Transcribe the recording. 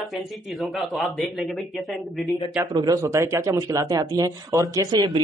Fancy चीजों का। तो आप देख लेंगे भाई कैसे इनकी ब्रीडिंग का क्या प्रोग्रेस होता है, क्या क्या मुश्किलातें आती हैं और कैसे ये।